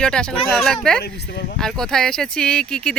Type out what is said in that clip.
ভিডিওটা আশা করি ভালো লাগবে। আর কোথায় এসেছি, কি কি।